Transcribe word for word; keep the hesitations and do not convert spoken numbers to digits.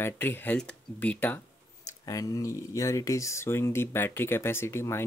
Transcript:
Battery health beta, and here it is showing the battery capacity. Mine.